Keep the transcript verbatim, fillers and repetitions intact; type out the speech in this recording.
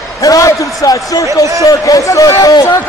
Head off to the side. Circle, circle, circle.